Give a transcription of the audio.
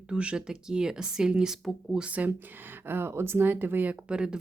Дуже такі сильні спокуси. От знаєте, ви як перед